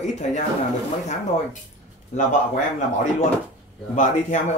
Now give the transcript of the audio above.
Ít thời gian là được mấy tháng thôi là vợ của em là bỏ đi luôn. Và đi theo mấy.